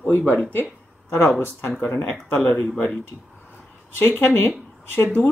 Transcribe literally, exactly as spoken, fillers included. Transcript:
ওই বাড়িতে তারা অবস্থান করেন, একতলার ওই বাড়িটি। সেইখানে সে দূর।